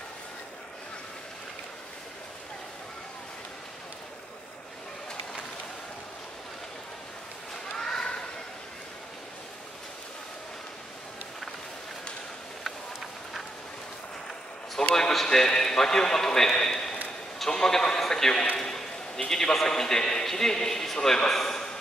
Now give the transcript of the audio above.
揃え口で巻きをまとめ、ちょんまげの毛先を握り刃先できれいに切り揃えます。